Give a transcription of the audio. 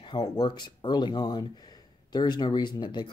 how it works early on, there is no reason that they